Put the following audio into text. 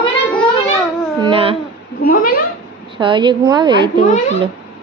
না, ঘুমাবে না, সহজে ঘুমাবে? এই তো উঠলো।